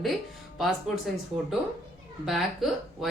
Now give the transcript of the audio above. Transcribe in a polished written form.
Passport size photo, back.